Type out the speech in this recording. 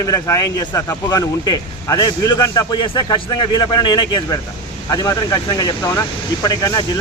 వీళ్ళకి సాయం చేస్తా తప్పుగాను ఉంటే. అదే వీళ్ళు కానీ తప్పు చేస్తే ఖచ్చితంగా వీళ్ళపైన నేనే కేసు పెడతా. అది మాత్రం ఖచ్చితంగా చెప్తా ఉన్నా. ఇప్పటికైనా జిల్లా.